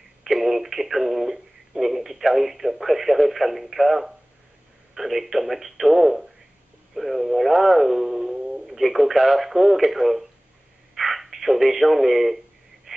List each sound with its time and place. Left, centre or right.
0.2 s speech: centre
12.9 s wheeze: centre